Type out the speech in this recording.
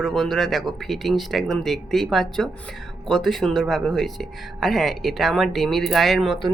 বন্ধুরা দেখো ফিটিংসটা একদম দেখতেই পাচ্ছ কত সুন্দরভাবে হয়েছে। আর হ্যাঁ, এটা আমার ডেমির গায়ের মতন।